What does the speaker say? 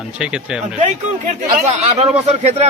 সেই ক্ষেত্রে আমরা আচ্ছা, 18 বছর ক্ষেত্রে।